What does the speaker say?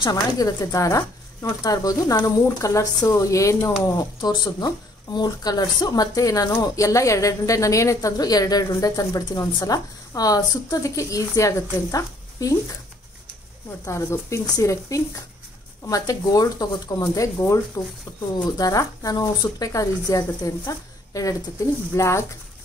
ಚೆನ್ನಾಗಿರುತ್ತೆ ದಾರ. ನೋಡ್ತಾ ಇರ್ಬೋದು, ನಾನು 3 ಕಲರ್ಸು ಏನು ತೋರಿಸಿದ್ನು, 3 ಕಲರ್ಸು. ಮತ್ತು ನಾನು ಎಲ್ಲ ಎರಡೆರಡು ಉಂಡೆ, ನಾನು ಏನೇ ತಂದರೂ ಎರಡೆರಡು ಉಂಡೆ ತಂದುಬಿಡ್ತೀನಿ ಒಂದ್ಸಲ, ಸುತ್ತೋದಕ್ಕೆ ಈಸಿ ಆಗುತ್ತೆ ಅಂತ. ಪಿಂಕ್ ನೋಡ್ತಾ ಇರೋದು, ಪಿಂಕ್ ಸೀರೆ ಪಿಂಕ್, ಮತ್ತು ಗೋಲ್ಡ್ ತೊಗೊತ್ಕೊಂಬಂದೆ, ಗೋಲ್ಡ್ ಟು ದಾರ ನಾನು ಸುತ್ತಬೇಕಾದ್ರೆ ಈಸಿ ಆಗುತ್ತೆ ಅಂತ ಎರಡೆರಡು ತರ್ತೀನಿ. ಬ್ಲ್ಯಾಕ್.